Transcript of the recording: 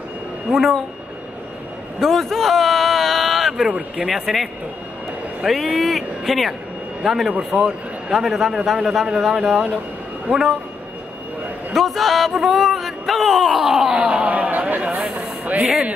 1, 2, ¡ah! ¿Pero por qué me hacen esto? Ahí, genial. Dámelo, por favor. Dámelo, dámelo, dámelo, dámelo, dámelo, dámelo. 1, 2, ¡ah, por favor! ¡Vamos! Bien.